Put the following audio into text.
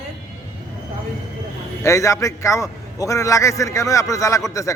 এই যে আপনি ওখানে লাগাইছেন কেন? আপনি জ্বালা করতেছে।